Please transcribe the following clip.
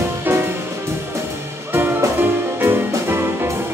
(no speech)